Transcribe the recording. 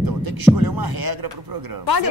Então, tem que escolher uma regra pro programa. Pode.